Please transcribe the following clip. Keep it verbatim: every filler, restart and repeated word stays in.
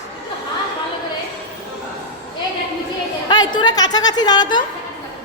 এই তোরা কাছাকাছি দাঁড়াতো।